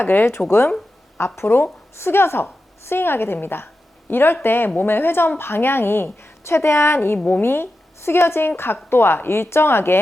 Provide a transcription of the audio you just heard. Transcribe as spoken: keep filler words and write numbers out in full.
을 조금 앞으로 숙여서 스윙하게 됩니다. 이럴 때 몸의 회전 방향이 최대한 이 몸이 숙여진 각도와 일정하게.